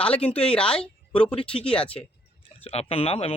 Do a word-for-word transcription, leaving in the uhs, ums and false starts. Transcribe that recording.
তাহলে কিন্তু এই রায় পুরোপুরি ঠিকই আছে। আচ্ছা, আপনার নাম এবং?